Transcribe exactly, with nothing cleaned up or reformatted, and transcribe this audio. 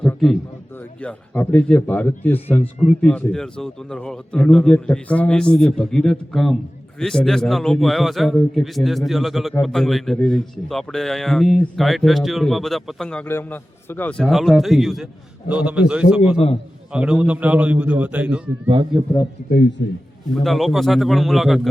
થકી અગિયાર આપણી જે ભારતીય સંસ્કૃતિ છે તેર ચૌદ પંદર સોળ સત્તર અઢાર એનું જે ઓગણીસ, વીસ, ટકાવવાનું જે ભગીરથ કામ અત્યારે વીસ દેશના લોકો આવ્યા છે. રાજ્યની સરકાર હોય કે વીસ દેશથી અલગ અલગ કેન્દ્રની સરકાર જ્યારે પતંગ લઈને. કરી રહી છે. તો આપણે અહીંયા કાઇટ એની સાથે આપણે ફેસ્ટિવલમાં બધા પતંગ આગળ હમણાં સગાવશે, ચાલુ થઈ સાથ આપી ગયું છે. તો તમે જોઈ આપણે સૌ શકો છો. એમાં આગળ હું તમને હાલો એ બધું બતાવી દઉં. સદભાગ્ય પ્રાપ્ત થયું છે. બધા લોકો સાથે પણ મુલાકાત.